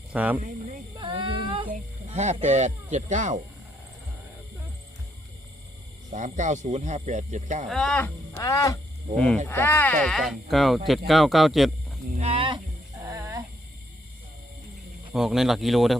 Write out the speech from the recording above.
3 5879 3905879โอ้ให้จับใกล้กัน 97997 ออกในหลักกิโลนะ